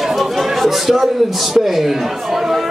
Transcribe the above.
It started in Spain.